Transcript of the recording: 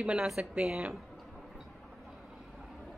बना सकते हैं।